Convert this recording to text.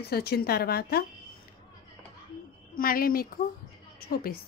వచ్చిన తర్వాత మళ్ళీ మీకు చూపిస్తాను.